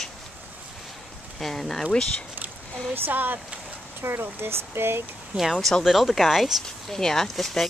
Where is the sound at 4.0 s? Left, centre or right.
Right.